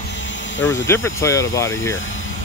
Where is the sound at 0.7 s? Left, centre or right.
Centre.